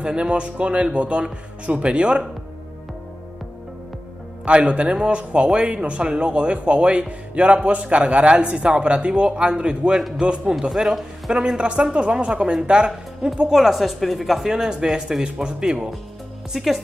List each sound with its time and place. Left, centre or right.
0.0 s speech: centre
4.5 s speech: right
11.3 s speech: centre
13.6 s speech: centre
16.5 s speech: centre